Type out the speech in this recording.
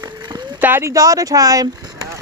Daddy-daughter time.